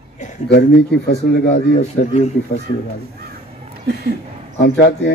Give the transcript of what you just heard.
गर्मी की फसल लगा दी और सर्दियों की फसल लगा दी। हम चाहते हैं।